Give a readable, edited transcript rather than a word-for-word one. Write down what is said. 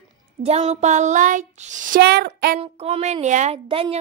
Jangan lupa like, share, and comment ya. Dan jangan